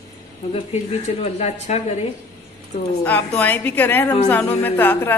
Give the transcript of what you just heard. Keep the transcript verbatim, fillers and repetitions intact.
मगर फिर भी चलो अल्लाह अच्छा करे। तो आप दुआएं भी करें रमजानों में। ताकरा।